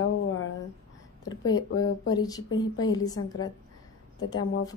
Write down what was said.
ओवाळ. तर परीची पण ही पहिली संक्रांत, तर त्यामुळं.